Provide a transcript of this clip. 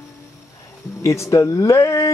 It's the